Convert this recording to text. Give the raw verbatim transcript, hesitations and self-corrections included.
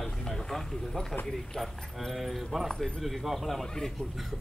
Nimega Prantsuse ja Saksa kirik. Vanasti olid muidugi ka mõlemal kirikul siis.